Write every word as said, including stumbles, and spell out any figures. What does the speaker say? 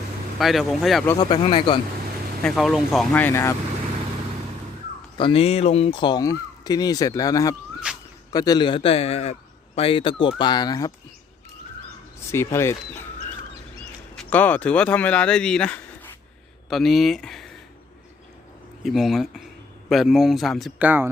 ไปเดี๋ยวผมขยับรถเข้าไปข้างในก่อน ให้เขาลงของให้นะครับ ตอนนี้ลงของที่นี่เสร็จแล้วนะครับ ก็จะเหลือแต่ไปตะกั่วป่านะครับ สี่พาเลท ก็ถือว่าทำเวลาได้ดีนะ ตอนนี้ กี่โมงแล้ว แปดโมงสามสิบเก้า